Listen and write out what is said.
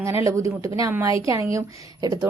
അങ്ങനെയുള്ള ബുദ്ധിമുട്ട്. പിന്നെ അമ്മായിക്കാണെങ്കിലും എടുത്തു.